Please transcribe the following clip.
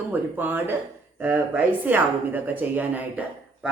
ഒരുപാട് പൈസയാവും ഇതൊക്കെ ചെയ്യാനായിട്ട്.